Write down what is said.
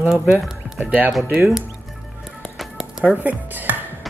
A little bit, a dab will do. Perfect.